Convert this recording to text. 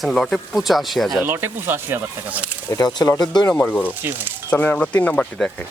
লটে 85,000। লটে 85,000 টাকা ভাই। এটা হচ্ছে লটের 2 নম্বর গরু। জি ভাই। চলেন আমরা 3 নম্বরটি দেখাই।